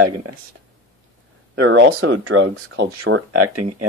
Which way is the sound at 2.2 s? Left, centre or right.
Right.